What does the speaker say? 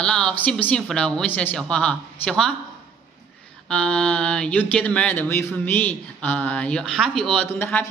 那幸不幸福呢？我问一下小花哈，小花，You get married with me，you happy or don't happy？